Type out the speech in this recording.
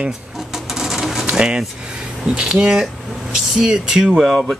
And you can't see it too well, but